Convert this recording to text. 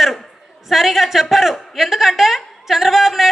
సరిగా చెప్పరు. ఎందుకంటే చంద్రబాబు నాయుడు.